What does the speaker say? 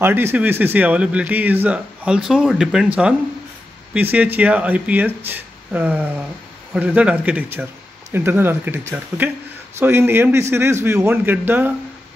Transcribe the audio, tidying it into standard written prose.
RTC VCC availability is also depends on PCH या IPH, what is that architecture, internal architecture. Okay, so in AMD series we won't get the